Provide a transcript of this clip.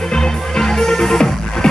(no speech)